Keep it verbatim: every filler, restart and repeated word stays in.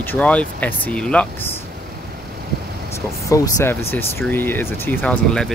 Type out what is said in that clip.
Drive S E Lux. It's got full service history. It's a two thousand eleven.